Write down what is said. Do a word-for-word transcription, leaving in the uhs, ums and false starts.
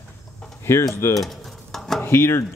Here's the heater.